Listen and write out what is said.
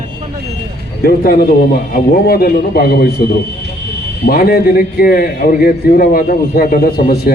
ದೇವಸ್ಥಾನದ ಹೋಮ, ಆ ಹೋಮದಲ್ಲೂ ಭಾಗವಹಿಸಿದ್ರು. ಮಾನೇ ದಿನಕ್ಕೆ ಅವ್ರಿಗೆ ತೀವ್ರವಾದ ಉಸಿರಾಟದ ಸಮಸ್ಯೆ.